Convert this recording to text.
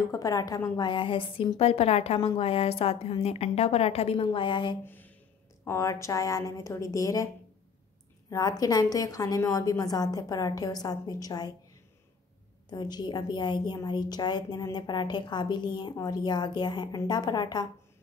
का पराठा मंगवाया है, सिंपल पराठा मंगवाया है, साथ में हमने अंडा पराठा भी मंगवाया है। और चाय आने में थोड़ी देर है, रात के टाइम तो ये खाने में और भी मज़ा आता है, पराठे और साथ में चाय। तो जी अभी आएगी हमारी चाय, इतने में हमने पराठे खा भी लिए हैं। और ये आ गया है अंडा पराठा।